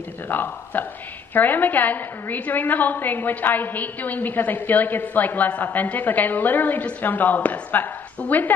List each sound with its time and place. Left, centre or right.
0.3 s a woman's voice: left